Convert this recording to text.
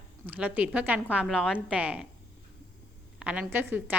เราติดเพื่อกันความร้อนแต่ อันนั้นก็คือ